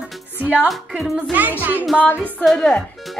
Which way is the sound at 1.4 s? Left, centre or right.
Right.